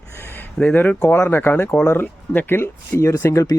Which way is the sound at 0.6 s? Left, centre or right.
Centre.